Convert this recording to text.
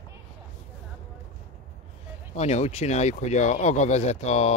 Anya, úgy csináljuk, hogy a Aga vezet a